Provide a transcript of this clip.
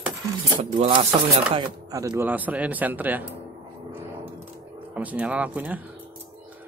Dapat dua laser ternyata, ada dua laser ya, ini center ya. Masih nyala lampunya.